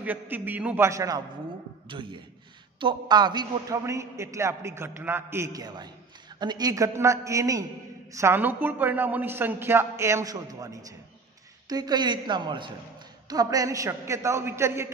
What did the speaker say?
વ્યક્તિ બીનું ભાષણ આવવું જોઈએ. તો આવી ગોઠવણી એટલે આપણી ઘટના એ કહેવાય અને એ ઘટના એની સાનુકૂળ પરિણામોની સંખ્યા એમ શોધવાની છે. તો એ કઈ રીતના મળશે? તો આપણે એની શક્યતાઓ વિચારીએ.